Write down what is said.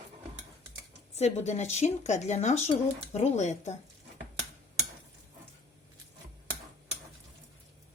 Це буде начинка для нашого рулета.